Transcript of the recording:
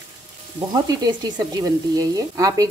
बहुत ही टेस्टी सब्जी बनती है ये। आप एक